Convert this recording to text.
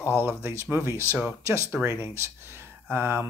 All of these movies, so just the ratings.